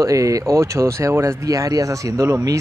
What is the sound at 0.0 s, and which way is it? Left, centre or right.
Speech, right.